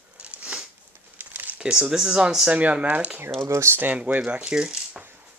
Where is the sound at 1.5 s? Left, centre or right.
Centre.